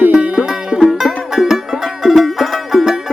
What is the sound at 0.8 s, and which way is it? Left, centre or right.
Music, centre.